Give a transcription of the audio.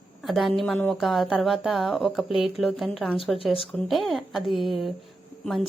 దాన్ని మనం ఒక తర్వాత ఒక ప్లేట్లో కానీ ట్రాన్స్ఫర్ చేసుకుంటే అది మంచి.